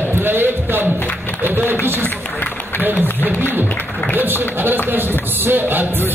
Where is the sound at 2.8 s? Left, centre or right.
Right.